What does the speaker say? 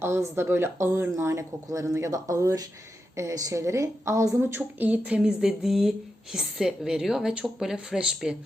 Ağızda böyle ağır nane kokularını ya da ağır şeyleri ağzımı çok iyi temizlediği hissi veriyor ve çok böyle fresh bir.